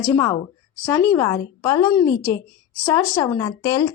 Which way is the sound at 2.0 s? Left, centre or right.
Left.